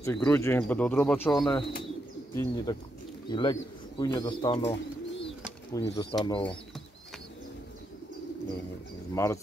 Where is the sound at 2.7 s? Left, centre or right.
Centre.